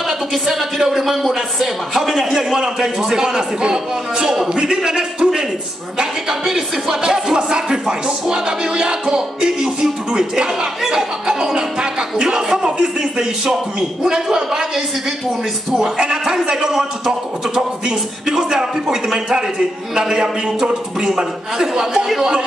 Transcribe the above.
Tukisema kile ulimwengu unasema. How many are hearing what I'm trying to say? Bwana asifiwe. So within the next 2 minutes, Dakika 2 zifuatazo, get your sacrifice. Chukua dhabihu yako. If you feel to do it. Kama unataka kufanya. You know, some of these things, they shock me. Unajua baadhi ya hizi vitu hunistua. And at times I don't want to talk things because there are people with the mentality that they are being told to bring money. Forget.